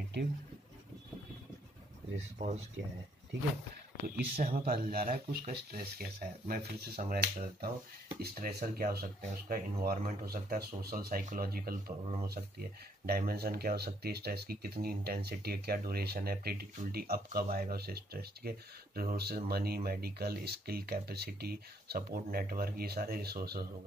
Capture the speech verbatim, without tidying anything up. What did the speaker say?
Response क्या है, ठीक है। तो इससे हमें पता चल जा रहा है कि उसका स्ट्रेस कैसा है। मैं फिर से समराइज कर देता हूँ। स्ट्रेसर क्या हो सकते हैं, उसका इन्वायरमेंट हो सकता है, social psychological problem हो सकती है, डायमेंशन क्या हो सकती है स्ट्रेस की, कितनी इंटेंसिटी है, क्या ड्यूरेशन है, प्रेडिक्टेबिलिटी अब कब आएगा उस स्ट्रेस, ठीक है। Resources, money, medical, skill capacity, support network, ये सारे रिसोर्सेज हो गए।